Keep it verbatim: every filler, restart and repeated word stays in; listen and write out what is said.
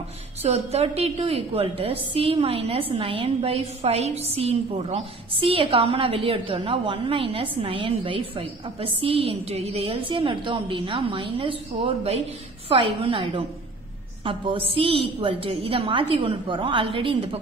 So thirty two equal to c minus nine by five சின்னு போடுறோம். சியை காமனாக வெளியே எடுத்தோம்னா one minus nine by five. அப்போ சி இன்ட்டு இதை எல்சிஎம் எடுத்தோம் அப்படின்னா minus four by ஃபைவ்னு ஆயிடும். அப்போ C equal to இதை மாற்றி கொண்டு போகிறோம். ஆல்ரெடி இந்த பக்கம்.